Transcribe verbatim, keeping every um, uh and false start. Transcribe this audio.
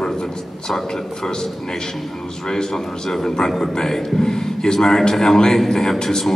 Of the Tsartlip First Nation and was raised on the reserve in Brentwood Bay. He is married to Emily. They have two small